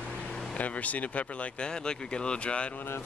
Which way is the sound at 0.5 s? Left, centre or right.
Left.